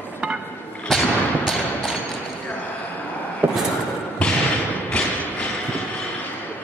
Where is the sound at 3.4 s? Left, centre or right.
Right.